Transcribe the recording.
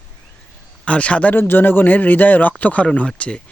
আর সাধারণ জনগণের হৃদয়ে রক্তক্ষরণ হচ্ছে।